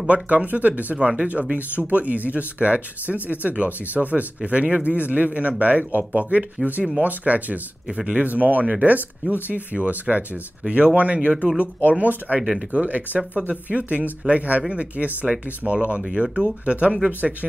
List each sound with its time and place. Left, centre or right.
0.0 s speech: right